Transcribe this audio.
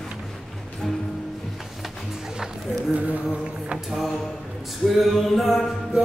Criminal intolerance will not go.